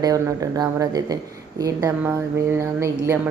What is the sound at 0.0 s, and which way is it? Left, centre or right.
A woman's voice, centre.